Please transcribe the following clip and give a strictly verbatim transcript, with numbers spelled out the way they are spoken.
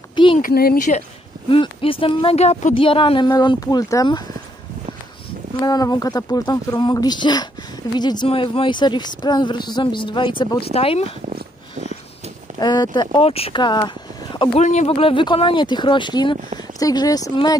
Piękny, mi się... Jestem mega podjarany melon pultem. Melonową katapultą, którą mogliście widzieć z mojej, w mojej serii w Plants versus. Zombies dwa It's About Time. E, te oczka, ogólnie w ogóle wykonanie tych roślin w tej grze jest mega.